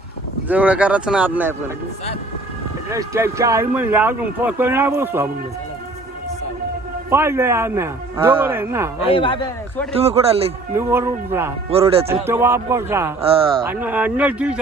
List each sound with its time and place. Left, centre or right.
0.4 s speech: centre
2.9 s speech: centre
7.1 s speech: centre
9.0 s speech: centre
9.9 s speech: right
10.8 s speech: centre
11.7 s speech: right
12.2 s speech: centre
13.7 s speech: centre